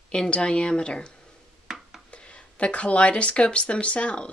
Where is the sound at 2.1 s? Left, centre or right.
Left.